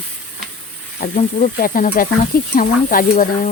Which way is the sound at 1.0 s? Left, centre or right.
Left.